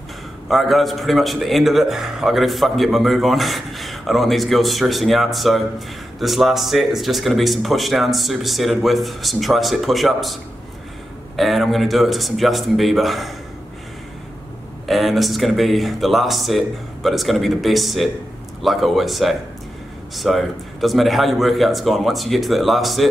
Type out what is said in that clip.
Alright guys, pretty much at the end of it. I gotta fucking get my move on. I don't want these girls stressing out, so this last set is just gonna be some push downs supersetted with some tricep push-ups. And I'm gonna do it to some Justin Bieber. And this is gonna be the last set, but it's gonna be the best set, like I always say. So it doesn't matter how your workout's gone, once you get to that last set,